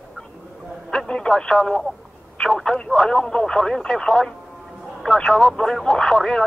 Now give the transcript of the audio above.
Ciddii Gaashaamo joogtay ayuunbuu fariintii faray. Gaashaamo Bari wax fariina.